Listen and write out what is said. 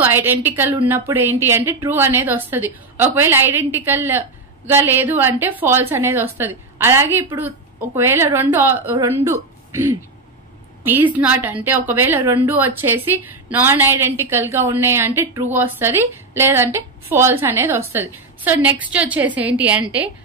Identical ఉన్నప్పుడు ఏంటి అంటే ట్రూ అనేది వస్తుంది. ఒకవేళ ఐడెంటికల్ గా లేదు అంటే ఫాల్స్ అనేది వస్తుంది. అలాగే ఇప్పుడు ఒకవేళ రెండు is not అంటే ఒకవేళ రెండు వచ్చేసి నాన్ ఐడెంటికల్ గా ఉన్నాయి అంటే ట్రూ వస్తుంది, లేదంటే ఫాల్స్ అనేది వస్తుంది. సో నెక్స్ట్ వచ్చేసి ఏంటి అంటే